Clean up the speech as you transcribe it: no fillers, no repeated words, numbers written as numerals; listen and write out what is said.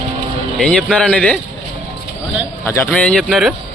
ఏం చెప్తున్నారండి ఇది? ఆ జత మీద ఏం చెప్తున్నారు?